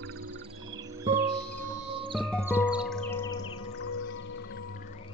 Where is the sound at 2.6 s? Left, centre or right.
Centre.